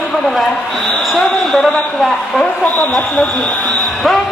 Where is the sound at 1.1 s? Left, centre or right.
Centre.